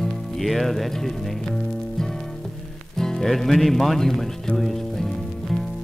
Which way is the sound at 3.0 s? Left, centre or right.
Centre.